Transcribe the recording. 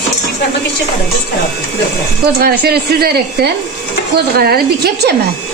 Bir parmak geçecek kadar göz kararı. Göz kararı şöyle süzerekten göz kararı bir kepçe mi?